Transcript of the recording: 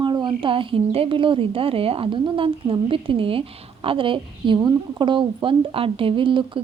ಮಾಡು ಅಂತ ಹಿಂದೆ ಬೀಳೋರು ಇದ್ದಾರೆ, ಅದನ್ನು ನಾನು ನಂಬುತ್ತೀನಿ. ಆದರೆ ಇವನು ಕೊಡೋ ಒಂದು ಆ ಡೆವಿಲ್ ಲುಕ್.